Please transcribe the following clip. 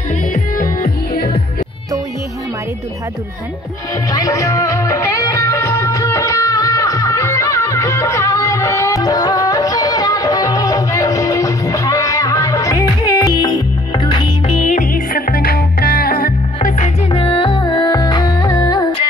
तो ये है हमारे दुल्हा दुल्हन। तू ही मेरे सपनों का सजना।